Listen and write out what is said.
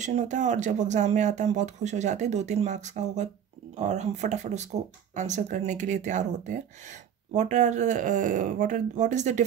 होता है और जब एग्ज़ाम में आता है हम बहुत खुश हो जाते हैं, 2-3 मार्क्स का होगा और हम फटाफट उसको आंसर करने के लिए तैयार होते हैं। What is the